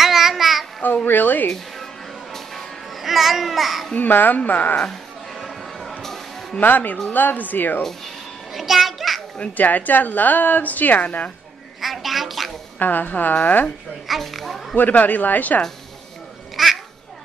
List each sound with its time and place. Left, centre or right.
0.0 s child singing: centre
0.8 s a sound: left
3.0 s a child's voice: centre
4.1 s a woman's voice: left
5.3 s a sound: centre
6.6 s a woman's voice: left
8.5 s music: centre
9.6 s a woman's voice: left
11.1 s a woman's voice: left
11.8 s speech: centre
12.7 s a woman's voice: left
14.0 s a child's voice: centre
14.8 s a woman's voice: left
16.6 s quack: centre